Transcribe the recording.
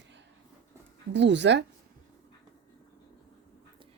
Блуза.